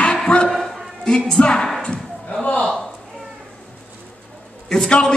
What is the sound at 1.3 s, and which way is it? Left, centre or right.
Speech, left.